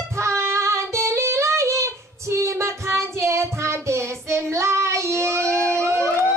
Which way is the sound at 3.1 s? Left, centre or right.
Right.